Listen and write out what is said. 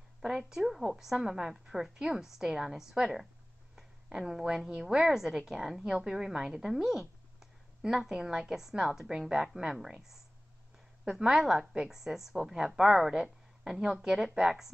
But I do hope some of my perfume stayed on his sweater. And when he wears it again, he'll be reminded of me. Nothing like a smell to bring back memories. With my luck, Big Sis will have borrowed it, and he'll get it back.